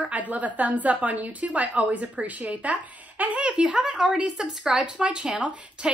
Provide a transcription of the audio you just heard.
I'd love a thumbs up on YouTube. I always appreciate that. And hey, if you haven't already subscribed to my channel, take